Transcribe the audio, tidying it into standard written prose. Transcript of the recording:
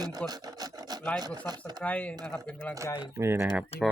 ลืมกด ไลค์กด Subscribe นะครับ เป็นกำลังใจ นี่นะครับก็